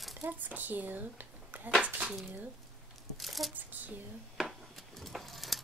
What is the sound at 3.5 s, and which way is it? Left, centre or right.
Speech, right.